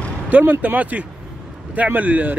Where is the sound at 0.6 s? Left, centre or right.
Right.